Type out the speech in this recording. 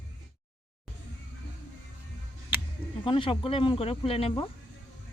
এখন সবগুলো এমন করে খুলে নেব।